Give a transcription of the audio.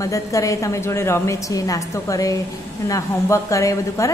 મદદ કરે, તમે જોડે રમે છે, નાસ્તો કરે, એના હોમવર્ક કરે, એ બધું કરે.